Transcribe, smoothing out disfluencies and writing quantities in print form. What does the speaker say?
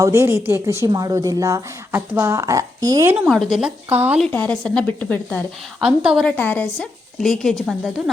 ಯಾವುದೇ ರೀತಿಯ ಕೃಷಿ ಮಾಡೋದಿಲ್ಲ ಅಥವಾ ಏನು ಮಾಡೋದಿಲ್ಲ, ಖಾಲಿ ಟ್ಯಾರೆಸನ್ನು ಬಿಟ್ಟು ಬಿಡ್ತಾರೆ. ಅಂಥವರ ಟ್ಯಾರೆಸ್ ಲೀಕೇಜ್ ಬಂದದ್ದು.